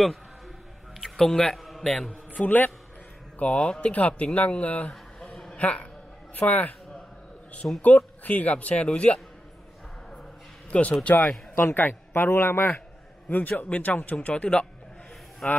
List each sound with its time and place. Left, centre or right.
1.0 s a man's voice: centre
2.3 s speech: left
3.3 s a man's voice: left
7.8 s a man's voice: left
10.7 s speech: left
11.5 s a man's voice: left
13.3 s a man's voice: left; by 15.6 s centre